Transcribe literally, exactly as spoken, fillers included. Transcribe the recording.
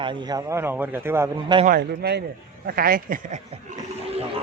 นี่ครับเอาน้องเพิ่นก็ถือว่าเป็นนายห้อยรุ่นใหม่นี่มาขาย